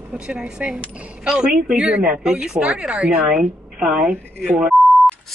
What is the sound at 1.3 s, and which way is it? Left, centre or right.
Speech, centre.